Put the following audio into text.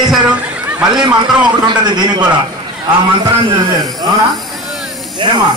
చేశారు? మళ్ళీ మంత్రం ఒకటి ఉంటుంది దీనికి కూడా, ఆ మంత్రాన్ని చదివారు అవునా? ఏమా?